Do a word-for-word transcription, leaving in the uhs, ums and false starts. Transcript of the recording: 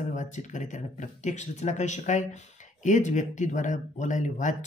વાતચીત કરે ત્યારે પ્રત્યક્ષ રચના કહી શકાય. એ જ વ્યક્તિ દ્વારા બોલાયેલી વાત.